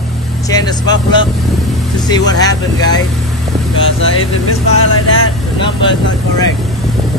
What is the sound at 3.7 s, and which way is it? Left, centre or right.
Speech, left.